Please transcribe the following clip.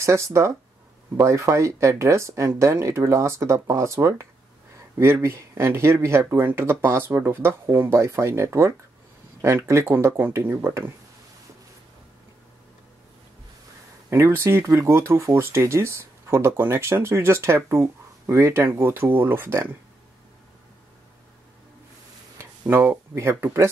Access the Wi-Fi address and then it will ask the password, and here we have to enter the password of the home Wi-Fi network and click on the continue button. And you will see it will go through 4 stages for the connection, so you just have to wait and go through all of them. Now we have to press